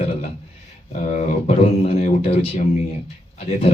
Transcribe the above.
ಬಡವನ ಮನೆ ಊಟ ರುಚಿ ಅಮ್ಮಿ, ಅದೇ ಥರ.